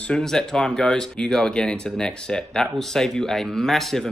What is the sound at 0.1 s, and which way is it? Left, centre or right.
A man's voice, centre.